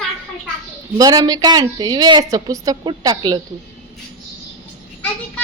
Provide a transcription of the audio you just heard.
बरं, मी काय आणते, EVS पुस्तक कुठं टाकलं तू?